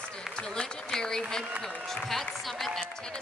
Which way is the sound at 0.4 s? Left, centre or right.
Centre.